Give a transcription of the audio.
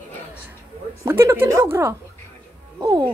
Magtindog-tindog ra. Oo.